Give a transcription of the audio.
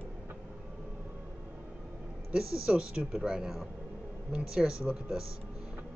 This is so stupid right now. I mean, seriously, look at this.